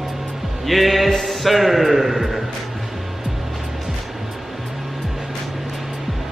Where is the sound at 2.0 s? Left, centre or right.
Centre.